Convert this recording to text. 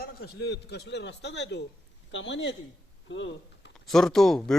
कसले कसले रस्ताच आहे तो, कमानी आहे ती. हो. सर तो.